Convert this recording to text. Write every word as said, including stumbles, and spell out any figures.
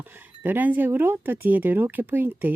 노란색으로 또 뒤에도 이렇게 포인트.